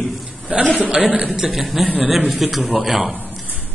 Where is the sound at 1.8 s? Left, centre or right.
Right.